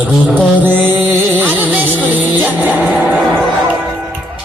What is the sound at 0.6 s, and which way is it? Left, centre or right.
Music, right.